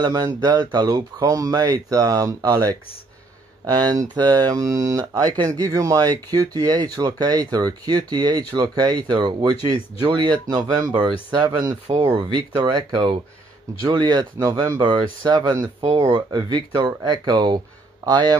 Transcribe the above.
Element Delta Loop, homemade, Alex. And I can give you my QTH locator, which is Juliet November 74 Victor Echo, Juliet November 74 Victor Echo. I am